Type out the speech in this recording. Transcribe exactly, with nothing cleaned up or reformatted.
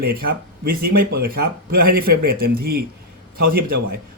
Rate ครับ VSync ไม่เปิดครับ เพื่อให้ได้ frame rate เต็มที่เท่าที่มันจะไหว